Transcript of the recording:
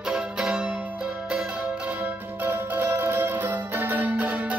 (no speech)